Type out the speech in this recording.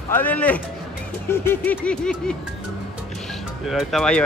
Ándele. Pero ahí está Mayo.